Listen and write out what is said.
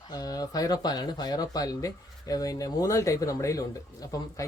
ഫയറോപ്പാലാണ്. ഫയറോപ്പാലിന്റെ പിന്നെ 3-4 ടൈപ്പ് നമ്മുടെ കയ്യിലുണ്ട്. അപ്പം കഴിഞ്ഞ